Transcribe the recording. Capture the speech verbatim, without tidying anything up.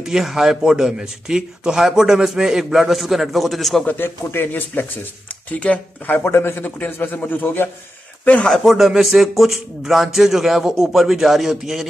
होती है हाइपोडर्मिस, ठीक। तो हाइपोडर्मिस में एक ब्लड वेसल का नेटवर्क होता है जिसको आप कहते हैं कुटेनियस प्लेक्सस, ठीक है। हाइपोडर्मिस के अंदर कुटेनियस प्लेक्सस मौजूद हो गया। फिर हाइपोडर्मिस से कुछ ब्रांचेस जो है वो ऊपर भी जा रही होती हैं, यानी।